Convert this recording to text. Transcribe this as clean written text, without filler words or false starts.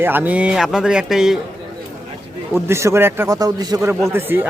আমি আপনাদের একটাই উদ্দেশ্য করে, একটা কথা উদ্দেশ্য করে বলতেছি।